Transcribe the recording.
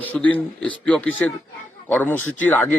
পরশুদিন এসপি অফিসের কর্মসূচির আগে।